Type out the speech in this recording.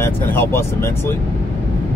That's going to help us immensely.